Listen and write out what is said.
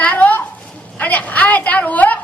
તારો અને આ તારો હો.